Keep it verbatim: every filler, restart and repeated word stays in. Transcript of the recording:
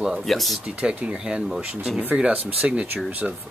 Yes. Glove, which is detecting your hand motions, and you figured out some signatures of,